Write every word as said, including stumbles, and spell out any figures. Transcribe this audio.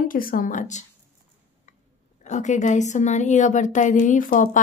Thank you so much. Okay guys, so ನಾನು ಈಗ ಬರ್ತಾ ಇದ್ದೀನಿ ಫಾರ್.